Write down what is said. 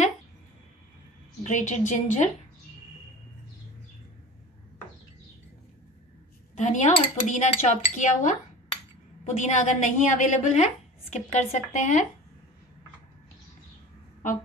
Grated ginger, धनिया और पुदीना चॉप्ड किया हुआ। पुदीना अगर नहीं अवेलेबल है स्किप कर सकते हैं। और